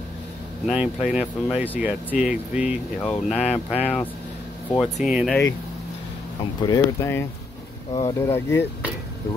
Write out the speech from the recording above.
Nameplate information, you got TXV, it hold 9 pounds, 410A. I'm gonna put everything that I get. The